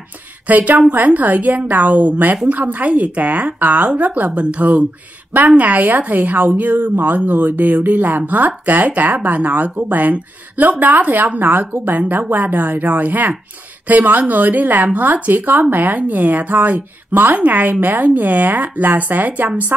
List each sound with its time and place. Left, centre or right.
0.5 s speech: right